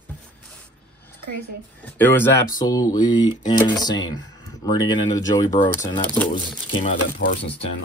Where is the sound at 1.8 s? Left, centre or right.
Centre.